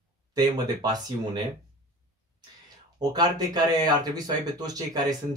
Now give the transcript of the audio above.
temă de pasiune. O carte care ar trebui să o aibă toți cei care sunt